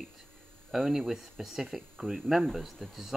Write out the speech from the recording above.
Only with specific group members.